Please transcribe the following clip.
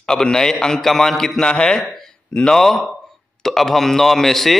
अब नए अंक का मान कितना है? 9। तो अब हम 9 में से